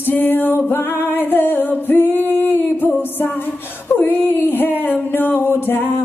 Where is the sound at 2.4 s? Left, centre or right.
Left.